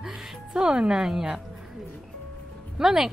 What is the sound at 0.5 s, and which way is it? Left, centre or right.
Speech, centre.